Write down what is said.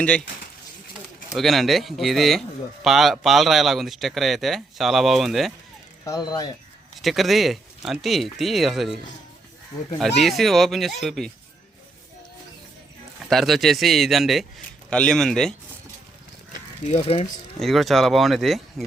జై. ఓకేనండి, ఇది పాలరాయలాగా ఉంది స్టిక్కర్ అయితే చాలా బాగుంది. స్టిక్కర్ తీ అంటే తీ అసలు అది తీసి ఓపెన్ చేసి చూపి. తర్వాత వచ్చేసి ఇదండి కళ్యాణ్ ఉంది. ఇదిగో ఫ్రెండ్స్, ఇది కూడా చాలా బాగుంది.